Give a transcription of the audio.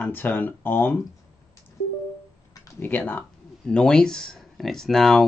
And turn on, you get that noise, and it's now